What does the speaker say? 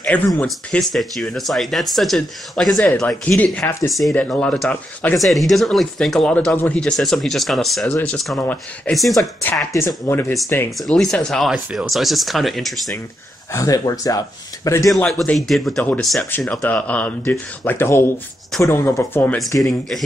Everyone's pissed at you. And it's like, that's such a, like I said, like he didn't have to say that. And a lot of times, like I said, he doesn't really think a lot of times when he just says something, he just kind of says it. It's just kind of like, it seems like tact isn't one of his things. At least that's how I feel. So it's just kind of interesting how that works out. But I did like what they did with the whole deception of the, like the whole put on a performance, getting